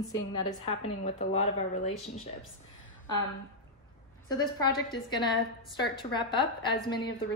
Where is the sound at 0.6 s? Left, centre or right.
Left.